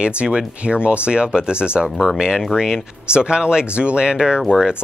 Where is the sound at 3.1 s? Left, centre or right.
Right.